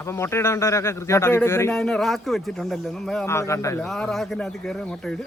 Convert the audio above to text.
അപ്പൊ മുട്ടയിടേണ്ടവരൊക്കെ കൃത്യമായിട്ട് അതിൽ കയറി അതിന് റാക്ക് വെച്ചിട്ടുണ്ടല്ലോ, നമ്മൾ കണ്ടല്ലോ, ആ റാക്കിനകത്ത് കയറി മുട്ടയിടും.